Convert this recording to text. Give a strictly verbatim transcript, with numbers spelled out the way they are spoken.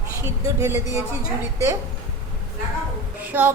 সিদ্ধ ঢেলে দিয়েছি ঝুড়িতে। সব।